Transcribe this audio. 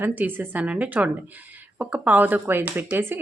తీసేసానండి. చూడండి, ఒక పావు తక్కువ 5 పెట్టేసి.